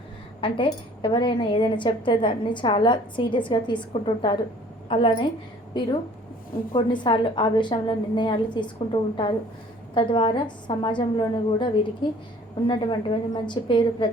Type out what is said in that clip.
అంటే ఎవరైనా ఏదైనా చెప్తే దాన్ని చాలా సీరియస్గా తీసుకుంటుంటారు. అలానే వీరు కొన్నిసార్లు ఆవేశంలో నిర్ణయాలు తీసుకుంటూ ఉంటారు. తద్వారా సమాజంలోనూ కూడా వీరికి ఉన్నటువంటి మంచి పేరు.